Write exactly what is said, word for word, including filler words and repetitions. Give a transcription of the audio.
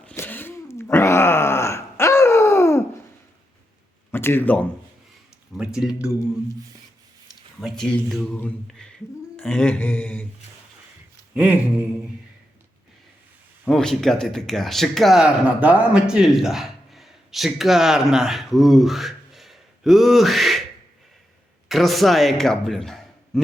А! А! Матільдон. Матільдон. Матільдон. Еге. Еге. Ох, яка ти така. Шикарна, да, Матільда? Шикарна. Ух. Ух. Краса яка, блін.